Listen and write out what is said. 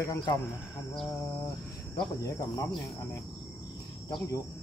Căng cong không có, rất là dễ cầm nắm nha anh em, chống vuột.